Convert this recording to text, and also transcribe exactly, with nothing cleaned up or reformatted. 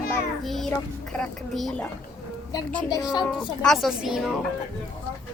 Bombardiro Crocodilo. Jak będę chciał, to sobie Assassino.